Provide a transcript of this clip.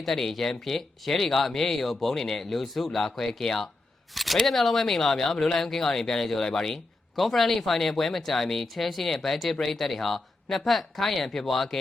သတ်တွေရန်ဖြစ်ရဲတွေကမျက်ရည်ယိုဗုံးတွေနဲ့လူစုလာခွဲခဲ့ရပရိသတ်များလုံးပဲမင်္ဂလာများဘလူးလိုင်းကင်းကနေပြန်လည်ကြိုလိုက်ပါသည်။ Conference League Final ပွဲမတိုင်မီ Chelsea နဲ့ Betis ပရိသတ်တွေဟာနှစ်ဖက်ခိုက်ရန်ဖြစ်ပွားခဲ့။